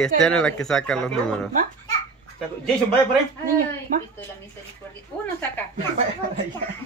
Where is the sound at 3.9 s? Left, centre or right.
Right.